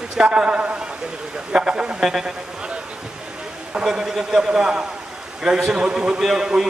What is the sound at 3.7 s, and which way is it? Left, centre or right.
A man's voice, centre.